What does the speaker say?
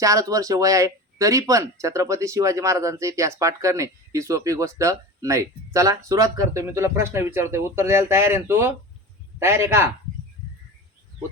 4च वर्ष वय आहे, तरी पण छत्रपती शिवाजी महाराजांचा इतिहास पाठ करणे ही सोपी गोष्ट नाही. चला सुरुवात करतोय. मी तुला प्रश्न विचारतोय, उत्तर द्यायला तयार आहे ना तू? तयार आहे का?